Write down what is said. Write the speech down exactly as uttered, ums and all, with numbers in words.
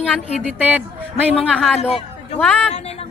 Edited, may mga halo. Wag!